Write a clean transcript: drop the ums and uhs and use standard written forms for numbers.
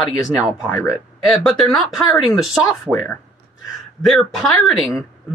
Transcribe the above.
Is now a pirate. But they're not pirating the software. They're pirating